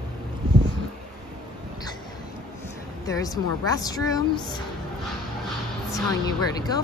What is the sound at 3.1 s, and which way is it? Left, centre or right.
Speech, centre.